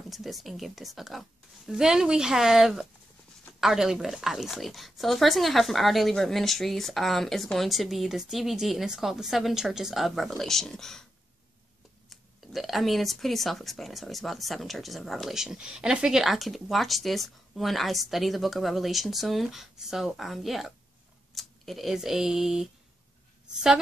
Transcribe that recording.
Into this and give this a go. Then we have Our Daily Bread, obviously. So the first thing I have from Our Daily Bread Ministries is going to be this DVD, and it's called The Seven Churches of Revelation. I mean, it's pretty self-explanatory. It's about the seven churches of Revelation. And I figured I could watch this when I study the book of Revelation soon. So, yeah. It is a 7